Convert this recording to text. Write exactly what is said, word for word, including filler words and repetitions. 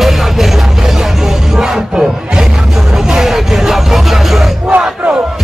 Que la meta en un cuarto. Ella solo quiere que la ponga yo en cuatro.